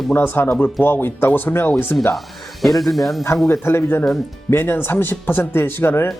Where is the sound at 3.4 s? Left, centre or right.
Left.